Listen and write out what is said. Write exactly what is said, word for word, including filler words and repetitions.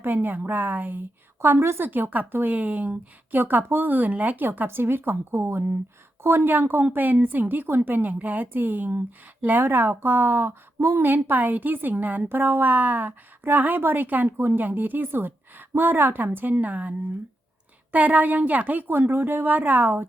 เป็นอย่างไร ความรู้สึกเกี่ยวกับตัวเอง เกี่ยวกับผู้อื่นและเกี่ยวกับชีวิตของคุณ คุณยังคงเป็นสิ่งที่คุณเป็นอย่างแท้จริง แล้วเราก็มุ่งเน้นไปที่สิ่งนั้นเพราะว่าเราให้บริการคุณอย่างดีที่สุดเมื่อเราทำเช่นนั้น แต่เรายังอยากให้คุณรู้ด้วยว่าเรา